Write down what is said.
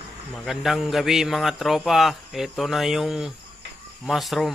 Magandang gabi mga tropa. Ito na yung mushroom.